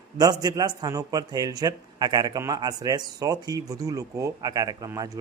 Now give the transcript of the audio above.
10 જેટલા સ્થાનો પર થયેલ છે. આ કાર્યક્રમમાં આશરે 100થી વધુ લોકો આ કાર્યક્રમમાં જોડાયા.